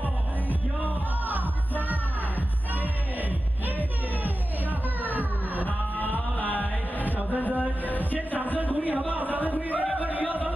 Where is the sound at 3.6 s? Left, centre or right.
Right.